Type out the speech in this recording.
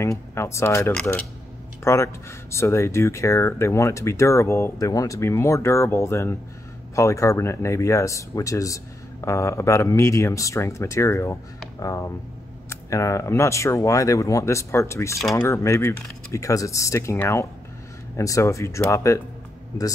Outside of the product, so they do care. They want it to be durable. They want it to be more durable than polycarbonate and ABS, which is about a medium strength material. And I'm not sure why they would want this part to be stronger. Maybe because it's sticking out, and so if you drop it, this